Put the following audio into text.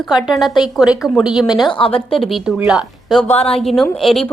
கட்டணத்தை குறைக்க முடியும் என அவர் தெரிவித்துள்ளார். எவ்வாறாயினும்